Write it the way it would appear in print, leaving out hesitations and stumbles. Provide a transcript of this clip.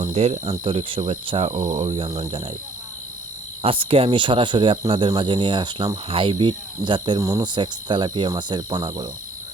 বোনদের আন্তরিক শুভেচ্ছা ও অভিনন্দন জানাই। আজকে আমি সরাসরি আপনাদের মাঝে নিয়ে আসলাম হাইব্রিড জাতের মনোসেক্স তেলাপিয়া মাছের পোনাগুলো।